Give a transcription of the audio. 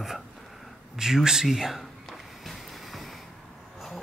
Juicy.